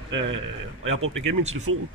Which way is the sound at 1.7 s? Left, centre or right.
Right.